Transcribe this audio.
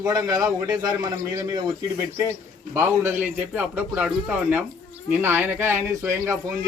ఇవ్వడం కదా, ఒకటేసారి మనం మీద మీద ఒత్తిడి పెడితే బాగుండదులే అని చెప్పి అప్పుడప్పుడు అడుగుతా ఉన్నాం. నిన్న ఆయనకే ఆయన స్వయంగా ఫోన్.